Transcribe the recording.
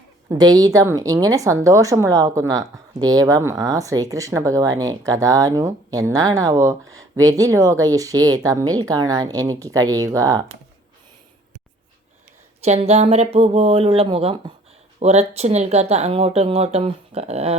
ദയിതം ഇങ്ങനെ സന്തോഷമുളവാക്കുന്ന ദേവം ആ ശ്രീകൃഷ്ണ ഭഗവാനെ കഥാനു എന്നാണാവോ വ്യതിലോകയിഷ്യേ തമ്മിൽ കാണാൻ എനിക്ക് കഴിയുക. ചെന്താമരപ്പൂ പോലുള്ള മുഖം, ഉറച്ചു നിൽക്കാത്ത അങ്ങോട്ടും ഇങ്ങോട്ടും.